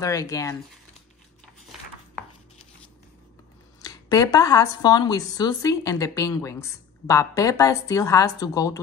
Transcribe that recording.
Again. Peppa has fun with Susie and the penguins, but Peppa still has to go to